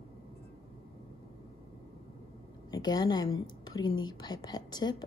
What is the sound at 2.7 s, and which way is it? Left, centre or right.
A woman's voice, centre.